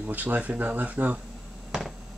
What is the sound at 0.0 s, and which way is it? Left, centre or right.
Speech, right.